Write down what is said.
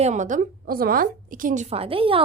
Boyamadım. O zaman ikinci ifade yanlış.